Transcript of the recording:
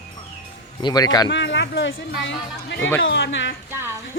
มีบริการ มารับเลยใช่ไหม ไม่ได้รอนะ จ้า